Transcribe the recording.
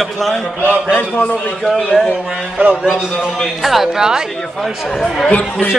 Play. There's my lovely girl there. Hello, Des. Hello, Brian. See your face here.